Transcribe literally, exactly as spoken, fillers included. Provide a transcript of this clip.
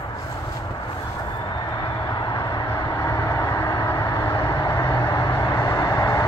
(no speech)